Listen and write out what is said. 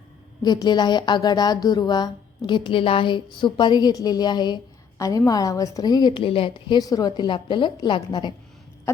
घेतलेला आहे, आगाडा दुर्वा घेतलेला आहे, सुपारी घेतलेली आहे आणि माळा वस्त्रही घेतलेले आहेत. हे सुरुवातीला आपल्याला लागणार आहे.